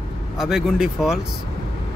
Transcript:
Abegundi Falls.